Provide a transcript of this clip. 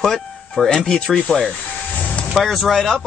For MP3 player. Fires right up.